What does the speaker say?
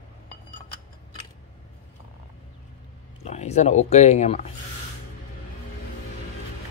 Đấy, rất là ok anh em ạ.